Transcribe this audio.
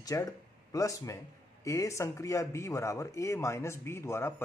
Z plus में A संक्रिया B बराबर A minus B द्वारा।